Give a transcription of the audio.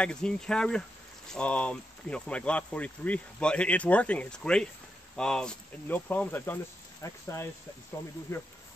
Magazine carrier, you know, for my Glock 43, but it's working. It's great. No problems. I've done this exercise that you saw me do here.